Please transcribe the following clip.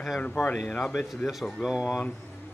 Having a party, and I bet you this will go on.